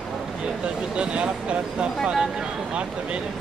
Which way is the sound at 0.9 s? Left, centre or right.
Right.